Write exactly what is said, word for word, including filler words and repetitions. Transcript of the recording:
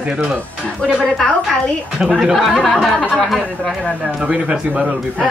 Dulu. Udah pada tahu kali. Di terakhir ada, di terakhir, di terakhir ada. Tapi ini versi baru lebih fresh.